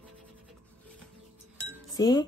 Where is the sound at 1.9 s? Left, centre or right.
Centre.